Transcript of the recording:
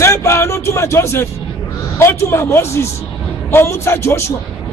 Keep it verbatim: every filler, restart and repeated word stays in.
Paanotuma Joseph, otuma Mozisi, omutsa Joshua.